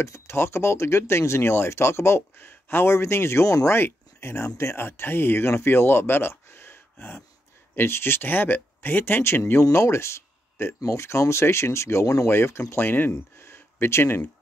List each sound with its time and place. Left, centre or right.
0.0 s speech: left
9.5 s speech: left